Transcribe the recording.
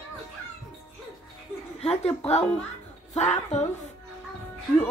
Hatte braun Farbe.